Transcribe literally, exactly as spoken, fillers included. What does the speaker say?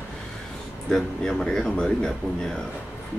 Dan ya mereka kembali nggak punya.